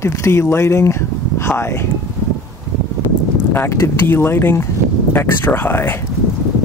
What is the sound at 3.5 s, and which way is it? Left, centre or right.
Speech, left.